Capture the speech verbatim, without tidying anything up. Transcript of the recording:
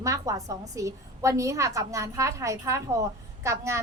มากกว่า สอง สี วันนี้ค่ะกับงานผ้าไทยผ้าทอกับงาน